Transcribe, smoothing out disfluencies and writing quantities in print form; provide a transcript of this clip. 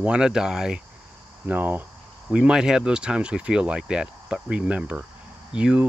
Want to die. No, we might have those times we feel like that, but remember, you